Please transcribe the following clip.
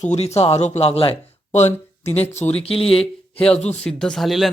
चोरीचा आरोप लागलाय, पण तिने चोरी केली आहे हे अजून सिद्ध झालेलं.